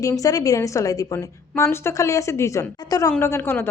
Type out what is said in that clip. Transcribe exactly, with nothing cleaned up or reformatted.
ডিম সারে বিরিয়ানি চলাই দিবনে। মানুষ তো খালি আছে দুইজন, এত রং রঙের কোনো।